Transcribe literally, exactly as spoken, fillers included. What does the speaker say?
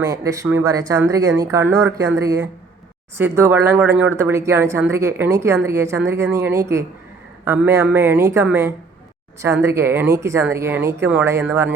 ലക്ഷ്മി പറയാം, ചന്ദ്രിക നീ കണ്ണുറക്കി ചന്ദ്രികയെ. സിദ്ധു വെള്ളം കുടഞ്ഞു കൊടുത്ത് വിളിക്കുകയാണ്, ചന്ദ്രിക എണീക്ക്, ചന്ദ്രിക, ചന്ദ്രിക നീ എണീക്ക്, അമ്മേ അമ്മേ എണീക്കമ്മേ, ചന്ദ്രിക എണീക്ക്, ചന്ദ്രിക എണീക്ക് മോളെ എന്ന് പറഞ്ഞ്.